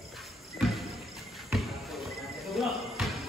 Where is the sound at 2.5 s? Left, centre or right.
Centre.